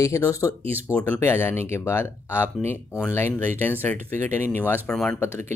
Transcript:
देखिए दोस्तों, इस पोर्टल पे आ जाने के बाद आपने online residence certificate यानी निवास प्रमाण पत्र के